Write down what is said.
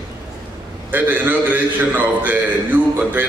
At the inauguration of the new container.